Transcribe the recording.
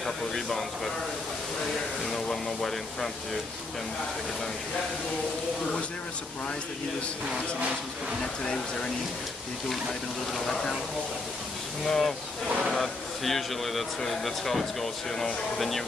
Couple of rebounds, but when nobody in front, you can take advantage. Was there a surprise that he was, obviously Mason was put in net today? Was there any, do you feel it might have been a little bit of a letdown? No, not usually. That's how it goes. The new